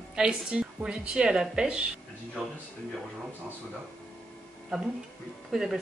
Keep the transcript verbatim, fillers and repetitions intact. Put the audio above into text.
Ice tea au litchi à la pêche. Le ginger beer, c'est pas une bière au gingembre, c'est un soda. Ah bon? Oui. Pourquoi ils appellent